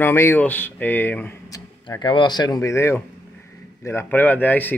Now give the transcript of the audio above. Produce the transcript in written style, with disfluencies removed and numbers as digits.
Amigos, acabo de hacer un video de las pruebas de IC.